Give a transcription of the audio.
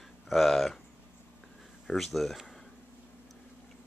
Here's the